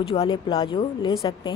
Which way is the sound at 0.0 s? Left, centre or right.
Left.